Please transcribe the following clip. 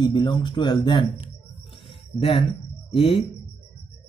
Belongs to L, then A.